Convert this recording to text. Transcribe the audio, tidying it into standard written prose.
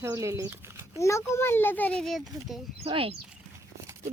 ठेवलेले. नको म्हणलं तरी देत होते. होय.